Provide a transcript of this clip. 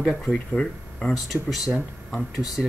Credit card earns 2% on two.